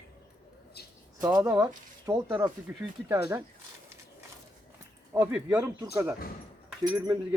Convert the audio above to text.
Sağda var. Sol taraftaki şu iki telden hafif yarım tur kadar çevirmemiz.